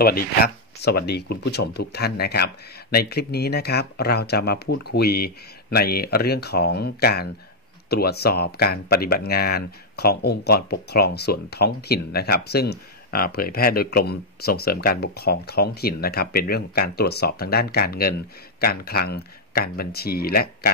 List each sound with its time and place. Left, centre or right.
0.0 s speech: left